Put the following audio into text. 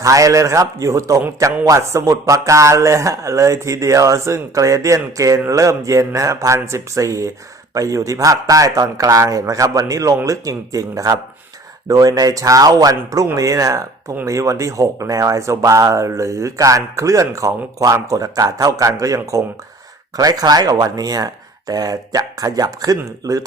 ไทยเลยนะครับ อยู่ตรงจังหวัดสมุทรปราการเลยฮะเลยทีเดียว ซึ่ง gradient gain เริ่มเย็นนะฮะ1,014ไปอยู่ที่ภาคใต้ตอนกลางเห็นไหมครับ วันนี้ลงลึกจริง ๆ นะครับ โดยในเช้าวันพรุ่งนี้นะพรุ่งนี้วันที่ 6 แนวไอโซบาร์หรือการเคลื่อนของความกดอากาศเท่ากันก็ยังคง คล้ายๆกับวันนี้ฮะแต่จะขยับขึ้นหรือ